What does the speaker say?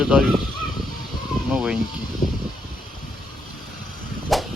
Виглядають новенькі.